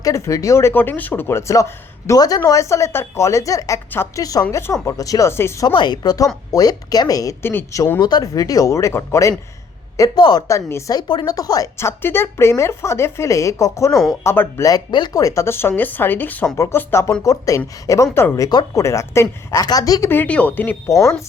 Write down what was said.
Video recording শুরু করেছিল। 2009 সালে তার কলেজের এক ছাত্রীর সঙ্গে সম্পর্ক ছিল। সেই সময় প্রথম ওয়েব ক্যামে তিনি যৌনতার ভিডিও রেকর্ড করেন। এরপর তার নেশায় পরিণত হয়। ছাত্রীদের প্রেমের ফাঁদে ফেলে কখনো আবার ব্ল্যাকমেল করে তাদের সঙ্গে শারীরিক সম্পর্ক স্থাপন করতেন এবং তার রেকর্ড করে রাখতেন। একাধিক ভিডিও তিনি পর্ন।